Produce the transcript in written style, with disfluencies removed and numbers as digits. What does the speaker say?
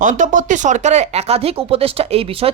অন্তর্বর্তী সরকারের একাধিক উপদেষ্টা এই বিষয়ে।